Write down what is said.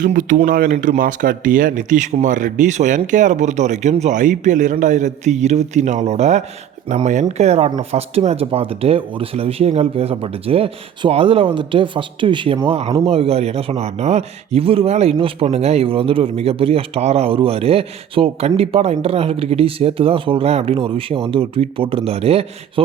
இரும்பு தூணாக நின்று மாஸ் காட்டிய நிதிஷ்குமார் ரெட்டி. ஸோ என்கேஆரை பொறுத்த வரைக்கும், ஸோ ஐபிஎல் 2024ஓட நம்ம என்கேஆர் ஆடின ஃபஸ்ட்டு மேட்சை பார்த்துட்டு ஒரு சில விஷயங்கள் பேசப்பட்டுச்சு. ஸோ அதில் வந்துட்டு ஃபஸ்ட்டு விஷயமா ஹனுமா விகாரி என்ன சொன்னார்னா, இவர் மேலே இன்வெஸ்ட் பண்ணுங்கள், இவர் வந்துட்டு ஒரு மிகப்பெரிய ஸ்டாராக வருவார். ஸோ கண்டிப்பாக நான் இன்டர்நேஷ்னல் கிரிக்கெட்டையும் சேர்த்து தான் சொல்கிறேன் அப்படின்னு ஒரு விஷயம் வந்து ஒரு ட்வீட் போட்டிருந்தார். ஸோ.